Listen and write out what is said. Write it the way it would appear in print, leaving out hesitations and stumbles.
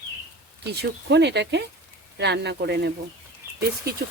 কিছুক্ষণ এটাকে রান্না করে নেব। বেশ কিছু।